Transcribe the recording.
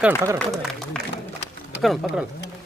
పక్కన పక్కన పక్కన పక్కన.